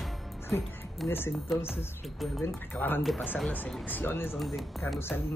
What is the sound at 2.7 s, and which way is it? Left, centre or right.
Speech, left.